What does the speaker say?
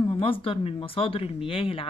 مصدر من مصادر المياه.